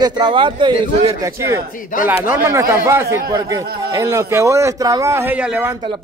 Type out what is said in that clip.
Destrabarte y subirte aquí. Pero la norma no es tan fácil porque en lo que vos destrabás, ella levanta la